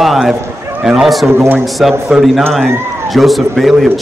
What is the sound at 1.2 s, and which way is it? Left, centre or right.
Speech, right.